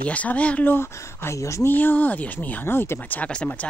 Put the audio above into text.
Saberlo, ay Dios mío, Dios mío, ¿no? Y te machacas, te machacas.